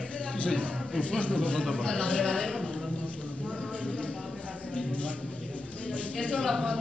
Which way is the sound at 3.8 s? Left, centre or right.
Left.